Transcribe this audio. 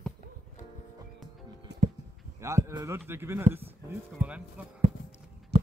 Ja, Leute, der Gewinner ist Nils, komm mal rein, Bruder.